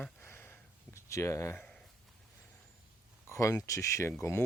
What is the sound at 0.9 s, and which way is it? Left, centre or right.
Speech, left.